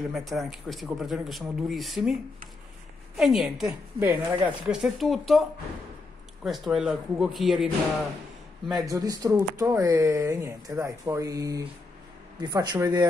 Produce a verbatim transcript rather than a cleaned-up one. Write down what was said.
Mettere anche questi copertoni che sono durissimi. E niente, bene ragazzi, questo è tutto. Questo è il Kugo Kirin mezzo distrutto e niente, dai, poi vi faccio vedere.